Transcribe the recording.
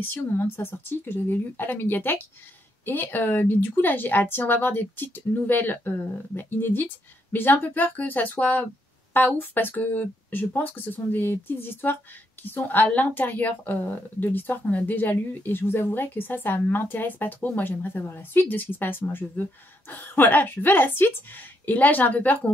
Au moment de sa sortie, que j'avais lu à la médiathèque. Et du coup là j'ai hâte. Si on va voir des petites nouvelles inédites, mais j'ai un peu peur que ça soit pas ouf parce que je pense que ce sont des petites histoires qui sont à l'intérieur de l'histoire qu'on a déjà lue et je vous avouerai que ça m'intéresse pas trop. Moi j'aimerais savoir la suite de ce qui se passe. Moi je veux, voilà, je veux la suite. Et là j'ai un peu peur qu'on